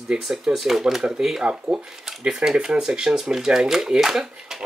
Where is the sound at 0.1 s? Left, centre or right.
Centre.